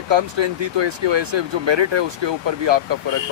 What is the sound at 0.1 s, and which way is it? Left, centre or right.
Speech, right.